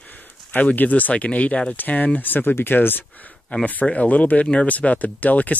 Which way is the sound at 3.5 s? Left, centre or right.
Left.